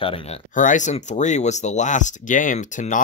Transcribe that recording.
Cutting it. Horizon 3 was the last game to not